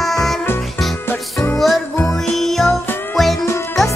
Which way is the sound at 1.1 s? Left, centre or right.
Left.